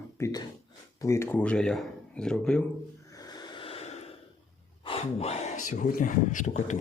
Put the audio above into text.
Під плитку вже я зробив. Фу, сьогодні штукатур.